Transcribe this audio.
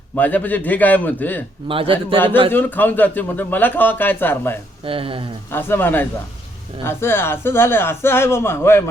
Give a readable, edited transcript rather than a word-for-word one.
माझ्यापाशी ढीग आहे म्हणते. आणि माझ्या तर माझं देऊन खाऊन जाते म्हणतो, मला खावा काय चारलाय हा, हा, हा. असं म्हणायचा. असं असं झालं, असं आहे बाबा होय.